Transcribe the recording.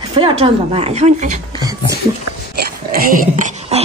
非要找爸爸，哎呀哎呀！哎。